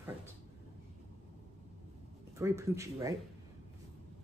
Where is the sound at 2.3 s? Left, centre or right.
Centre.